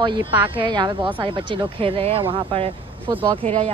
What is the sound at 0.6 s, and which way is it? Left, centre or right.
Speech, centre.